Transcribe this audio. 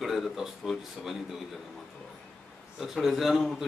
کړې ده تاسو ته وایي چې سباني ته وایي لږه ماته وایي. لږ سړی ځان هم ورته.